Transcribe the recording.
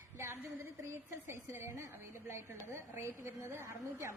Large മുതൽ 3XL size വരെയാണ് available ആയിട്ടുള്ളത്. റേറ്റ് വരുന്നത് 650.